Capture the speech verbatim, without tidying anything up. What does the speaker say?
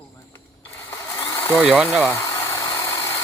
โซ่ย้อนแล้ววะ.